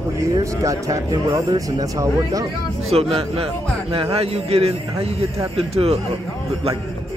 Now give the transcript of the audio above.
Years, got tapped in with others, and that's how it worked out. So now, how you get in? How you get tapped into like?